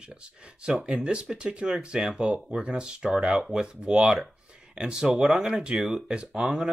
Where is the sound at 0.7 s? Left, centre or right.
Centre.